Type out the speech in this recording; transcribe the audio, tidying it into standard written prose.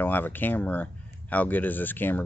Don't have a camera, how good is this camera